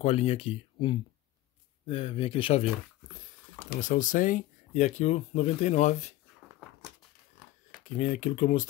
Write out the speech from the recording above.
colinha aqui, 1. Vem aquele chaveiro. Então esse é o 100 e aqui o 99, que vem aquilo que eu mostrei.